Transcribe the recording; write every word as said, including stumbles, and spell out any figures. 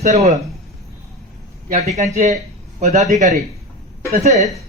सर्व या ठिकाणचे पदाधिकारी तसेच.